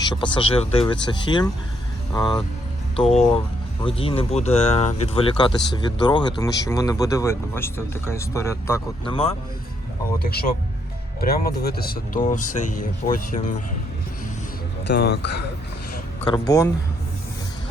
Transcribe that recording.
Що пасажир дивиться фільм, то водій не буде відволікатися від дороги, тому що йому не буде видно. Бачите, от така історія, так от нема. А от якщо прямо дивитися, то все є. Потім так, карбон.